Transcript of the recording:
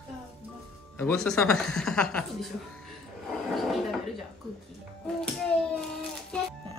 ごちそうさま。そうでしょ。クッキー食べる？じゃあクッキー。